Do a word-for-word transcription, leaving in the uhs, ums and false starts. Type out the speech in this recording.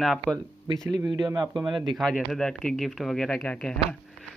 आपको पिछली वीडियो में आपको मैंने दिखा दिया था दैट कि गिफ्ट वगैरह क्या क्या है ना।